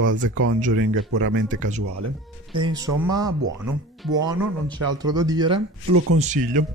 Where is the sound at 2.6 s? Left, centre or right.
Centre.